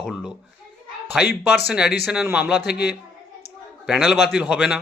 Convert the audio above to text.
বাহুল্য। 5% অ্যাডিশনের মামলা থেকে প্যানেল বাতিল হবে না।